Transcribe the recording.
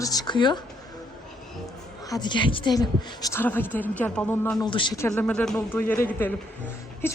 Çıkıyor. Hadi gel gidelim. Şu tarafa gidelim. Gel balonların olduğu, şekerlemelerin olduğu yere gidelim. Hiç.